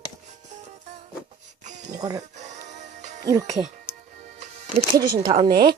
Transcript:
이거를 이렇게 해주신 다음에.